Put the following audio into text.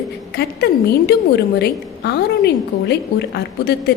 கர்த்தர் மீண்டும் ஒரு முறை ஆரோனின் கோலை ஒரு அற்புதத்திற்கு.